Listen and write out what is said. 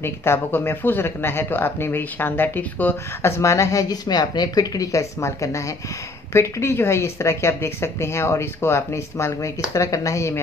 अपनी किताबों को महफूज रखना है तो आपने मेरी शानदार टिप्स को आजमाना है, जिसमें आपने फिटकरी का इस्तेमाल करना है। फिटकरी जो है ये इस तरह की आप देख सकते हैं और इसको आपने इस्तेमाल में किस तरह करना है ये मैं।